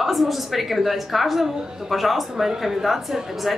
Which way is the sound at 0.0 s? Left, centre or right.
Centre.